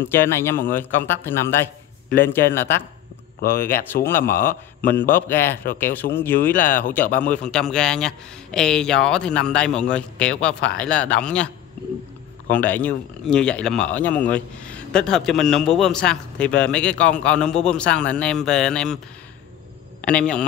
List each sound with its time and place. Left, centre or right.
0.0 s a man's voice: centre
3.3 s speech: left
7.2 s speech: centre
20.0 s a man's voice: centre